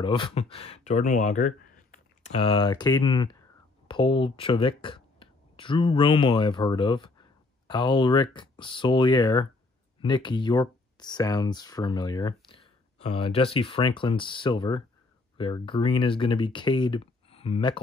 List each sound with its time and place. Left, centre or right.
0.0 s speech: centre